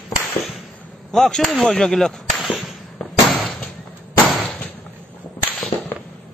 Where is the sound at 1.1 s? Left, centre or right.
Centre.